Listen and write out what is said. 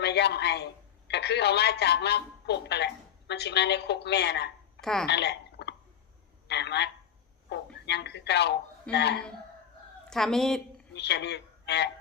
มาย้ำให้ ก็คือเอามาจากมาครบนั่นแหละ มันสิมาในครกแม่น่ะ ค่ะ นั่นแหละ มาครบยังคือเก่าจ้า ค่ะแม่นิด มีแค่นี้แหละ